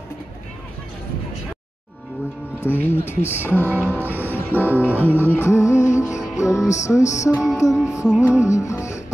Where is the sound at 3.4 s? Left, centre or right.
Left.